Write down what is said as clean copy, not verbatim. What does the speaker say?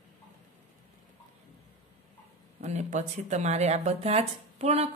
અને પછી તમારે આ બધા જ પૂર્ણ.